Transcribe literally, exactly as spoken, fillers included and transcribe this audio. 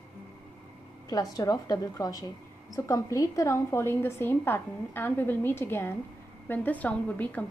cluster of double crochet. So complete the round following the same pattern, and we will meet again when this round would be complete.